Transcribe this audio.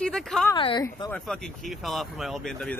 The car. I thought my fucking key fell off of my old BMW.